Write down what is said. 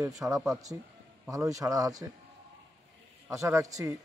সাড়া পাচ্ছি, ভালোই সাড়া আছে। আশা রাখছি।